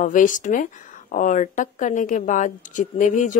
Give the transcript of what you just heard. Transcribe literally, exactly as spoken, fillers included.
Waste में। और टक करने के बाद जितने भी जो।